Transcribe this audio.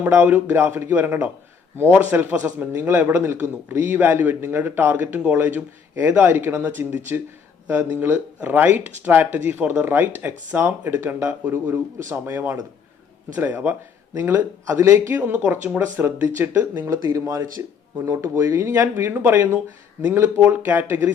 നമ്മുടെ ആ ഒരു ഗ്രാഫിലേക്ക് വരാൻ കണ്ടോ, more self assessment, നിങ്ങൾ എവിടെ നിൽക്കുന്നു, റീവാലുവേറ്റ്, നിങ്ങളുടെ ടാർഗറ്റും കോളേജും ഏതായിരിക്കണം എന്ന് ചിന്തിച്ച് നിങ്ങൾ right strategy for the right exam എടുക്കേണ്ട ഒരു സമയമാണിത്. മനസ്സിലായി? അപ്പോൾ നിങ്ങൾ അതിലേക്ക് ഒന്ന് കുറച്ചും കൂടെ ശ്രദ്ധിച്ചിട്ട് നിങ്ങൾ തീരുമാനിച്ച് മുന്നോട്ട് പോയി. ഇനി ഞാൻ വീണ്ടും പറയുന്നു, നിങ്ങളിപ്പോൾ കാറ്റഗറി